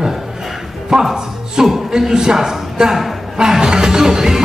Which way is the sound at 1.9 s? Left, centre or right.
Right.